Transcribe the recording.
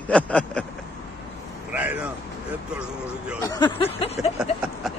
Правильно, это тоже нужно делать.